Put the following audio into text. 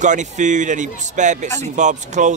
Got any food, any spare bits and bobs, clothing?